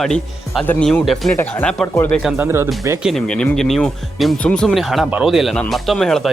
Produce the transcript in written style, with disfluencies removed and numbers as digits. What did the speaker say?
ಮಾಡಿ. ಆದರೆ ನೀವು ಡೆಫಿನೆಟಾಗಿ ಹಣ ಪಡ್ಕೊಳ್ಬೇಕಂತಂದ್ರೆ ಅದು ಬೇಕೇ ನಿಮಗೆ. ನೀವು ನಿಮ್ಮ ಸುಮ್ಮನೆ ಹಣ ಬರೋದೇ ಇಲ್ಲ. ನಾನು ಮತ್ತೊಮ್ಮೆ ಹೇಳ್ತಾ.